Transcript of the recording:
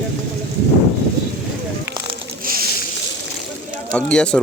1100.